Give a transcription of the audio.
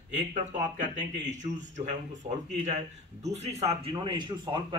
एक तरफ तो आप कहते हैं कि इश्यूज जो है उनको सॉल्व किए जाए, दूसरी साहब जिन्होंने इशू सॉल्व।